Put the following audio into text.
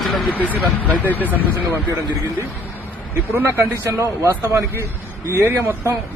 అని చెప్పేసి రైతు అయితే సంతోషంగా పంపించడం జరిగింది. ఇప్పుడున్న కండిషన్ లో వాస్తవానికి ఈ ఏరియా మొత్తం.